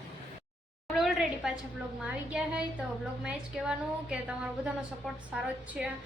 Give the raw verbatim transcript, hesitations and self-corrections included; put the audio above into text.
આપણે ઓલરેડી પાછા બ્લોગમાં આવી ગયા હોય તો બ્લોગમાં એ જ કહેવાનું કે તમારો બધાનો સપોર્ટ સારો જ છે.